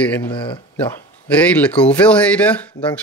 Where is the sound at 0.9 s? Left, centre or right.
Centre.